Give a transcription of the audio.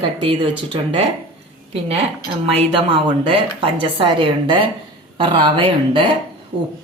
Cut ചെയ്ത് വെച്ചിട്ടുണ്ട്. പിന്നെ മൈദമാവുണ്ട്, പഞ്ചസാരയുണ്ട്, റവയുണ്ട്, ഉപ്പ്.